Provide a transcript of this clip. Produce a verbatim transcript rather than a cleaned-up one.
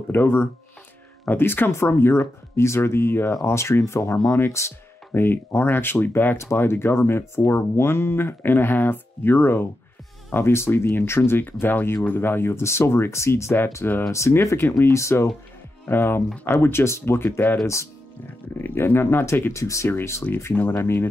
It over. Uh, these come from Europe. These are the uh, Austrian Philharmonics. They are actually backed by the government for one and a half euro. Obviously, the intrinsic value or the value of the silver exceeds that uh, significantly. So um, I would just look at that as, and not, not take it too seriously, if you know what I mean.